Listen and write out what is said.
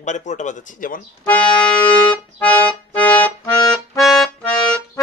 একবারে পুরোটা বাজাচ্ছি, যেমন।